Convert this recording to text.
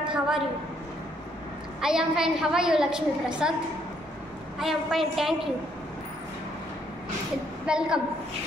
How are you? I am fine. How are you, Lakshmi Prasad? I am fine, thank you. Welcome.